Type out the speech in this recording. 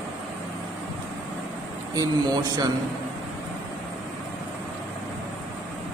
In motion.